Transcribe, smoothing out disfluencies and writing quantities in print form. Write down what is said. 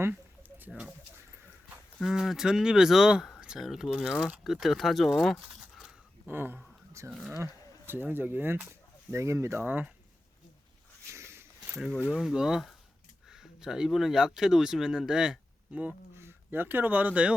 자, 전잎에서 자, 이렇게 보면 끝에 타죠. 자, 전형적인 냉해입니다. 그리고 이런 거, 자, 이분은 약해도 의심했는데 뭐 약해로 봐도 돼요.